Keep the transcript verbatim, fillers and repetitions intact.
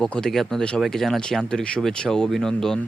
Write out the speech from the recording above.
পক্ষ থেকে আপনাদের সবাইকে জানাচ্ছি আন্তরিক শুভেচ্ছা ও অভিনন্দন।